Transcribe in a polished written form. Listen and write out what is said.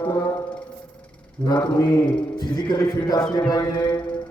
ना तुम्ही physically fit असले पाहिजे.